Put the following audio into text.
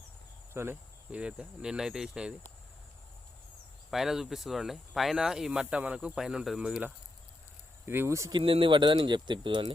చూడండి, ఇదైతే నిన్నైతే వేసిన. ఇది పైన చూపిస్తుంది చూడండి. పైన ఈ మట్ట మనకు పైన ఉంటుంది మిగిల. ఇది ఊసి కింద ఎందుకు పడ్డదని నేను చెప్తే ఇప్పుడు చూడండి.